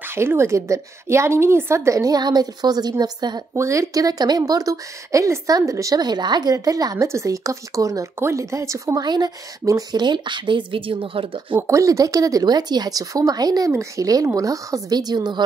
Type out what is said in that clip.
حلوة جدا، يعني مين يصدق ان هي عملت الفازة دي بنفسها. وغير كده كمان برضو ال stand اللي شبه العجلة ده اللي عملته زي coffee corner. كل ده هتشوفوه معانا من خلال احداث فيديو النهارده، وكل ده كده دلوقتي هتشوفوه معانا من خلال ملخص فيديو النهارده.